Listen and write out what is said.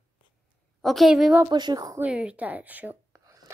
Okej, vi var på 27 där. Så.